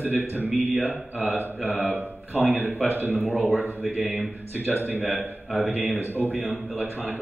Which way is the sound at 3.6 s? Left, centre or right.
Left.